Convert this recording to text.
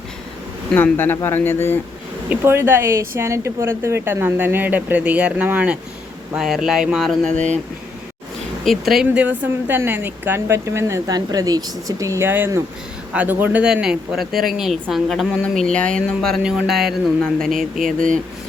നന്ദന പറഞ്ഞത്. ഇപ്പോഴിതാ ഏഷ്യാനെറ്റ് പുറത്തുവിട്ട നന്ദനയുടെ പ്രതികരണമാണ് വൈറലായി മാറുന്നത്. ഇത്രയും ദിവസം തന്നെ നിൽക്കാൻ പറ്റുമെന്ന് താൻ പ്രതീക്ഷിച്ചിട്ടില്ല എന്നും അതുകൊണ്ട് തന്നെ പുറത്തിറങ്ങിയതിൽ സങ്കടമൊന്നുമില്ല എന്നും പറഞ്ഞുകൊണ്ടായിരുന്നു നന്ദന എത്തിയത്.